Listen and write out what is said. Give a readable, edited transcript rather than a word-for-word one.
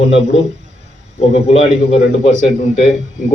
ఉన్నప్పుడు ఒక కులానికి ఒక 2% ఉంటే ఇంకో.